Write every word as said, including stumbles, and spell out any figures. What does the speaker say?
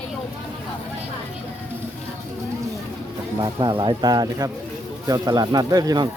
มากหน้าหลายตานะครับเที่ยวตลาดนัดด้วยพี่น้อง